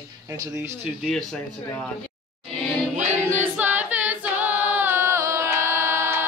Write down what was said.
And to these two dear saints of God. And when this life is over.